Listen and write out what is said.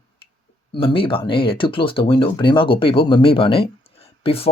မမေ့ပါနဲ့ to close the window ပြတင်းပေါက်ကိုပိတ်ဖို့မမေ့ပါနဲ့။ Before.